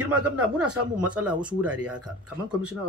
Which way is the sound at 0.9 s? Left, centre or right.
Centre.